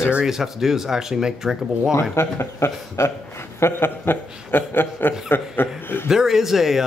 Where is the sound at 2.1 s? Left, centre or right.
Left.